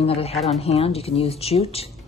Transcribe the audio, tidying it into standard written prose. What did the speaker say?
That I had on hand. You can use jute.